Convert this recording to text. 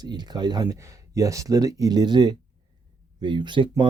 İlkay, hani yaşları ileri ve yüksek.